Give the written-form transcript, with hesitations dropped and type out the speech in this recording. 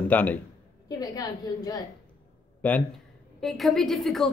Danny? Give it a go, you'll enjoy it. Ben? It can be difficult.